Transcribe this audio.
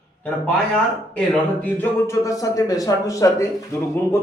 তাহলে পাই আর এল অর্থাৎ তির্যক উচ্চতার সাথে ব্যাসার্ধের সাথে দুটো গুণ।